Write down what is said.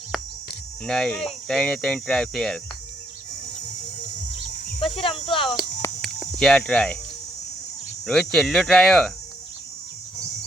નહીં, ત્રણે ત્રણ ટ્રાય ફેલ. પછી રમતું આવો. ચાર ટ્રાય. રોહિત, છેલ્લો ટ્રાય.